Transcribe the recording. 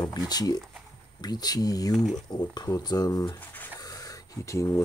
BTU output then heating.